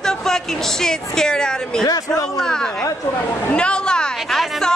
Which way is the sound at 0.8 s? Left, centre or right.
Centre.